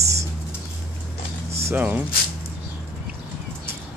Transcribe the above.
So.